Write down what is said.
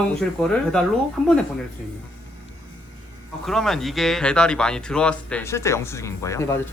오실 거를 배달로 한 번에 보낼 수 있는. 그러면 이게 배달이 많이 들어왔을 때 실제 영수증인 거예요? 네, 맞아요.